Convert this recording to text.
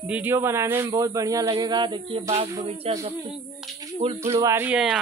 Video बनाने में बहुत बढ़िया लगेगा। देखिए बाग बगीचा सब कुछ फूल फुलवारी है यहाँ।